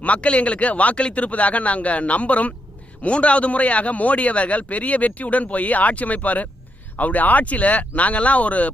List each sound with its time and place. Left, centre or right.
0.0 s a man's voice: left